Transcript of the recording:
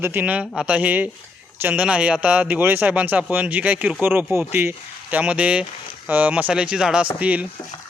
पद्धतीनं आता हे चंदन आहे. आता दिघोळे साहेबांचं आपण जी काही किरकोळ रोपं होती त्यामध्ये मसाल्याची झाडं असतील.